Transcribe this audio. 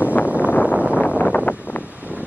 (no speech)